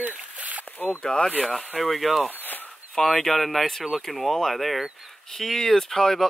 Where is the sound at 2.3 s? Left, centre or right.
Left.